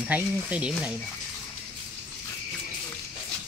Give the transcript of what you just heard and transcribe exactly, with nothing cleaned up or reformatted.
Thấy cái điểm này nè.